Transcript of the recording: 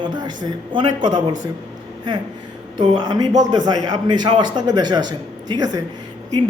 আসছে, অনেক কথা বলছে। হ্যাঁ, তো আমি বলতে চাই, আপনি সাহস থাকলে দেশে আসেন, ঠিক আছে?